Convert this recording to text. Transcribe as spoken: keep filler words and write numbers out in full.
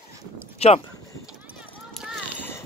Jump.